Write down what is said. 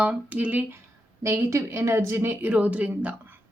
ಇಲ್ಲಿ ನೆಗೆಟಿವ್ ಎನರ್ಜಿನೇ ಇರೋದ್ರಿಂದ.